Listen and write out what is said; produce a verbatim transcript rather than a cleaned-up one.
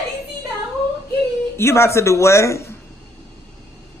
Easy though. Get it. You about to do what?